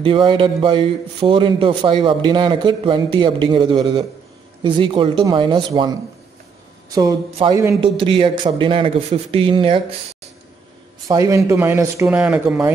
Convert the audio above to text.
Divided by 4 into 5 அப்படின்னா எனக்கு 20 அப்படிங்கிறது வருது, is equal to minus 1. So 5 into 3x அப்படின்னா எனக்கு 15x, 5 into minus 2னா எனக்கு.